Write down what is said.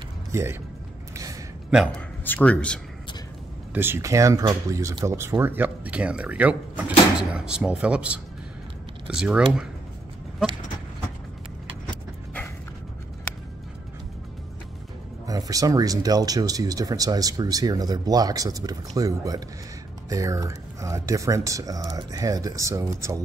Yay. Now, screws. This you can probably use a Phillips for. Yep, you can. There we go. I'm just using a small Phillips to zero. Now, for some reason, Dell chose to use different size screws here. Now, they're black, so that's a bit of a clue, but they're different head, so it's a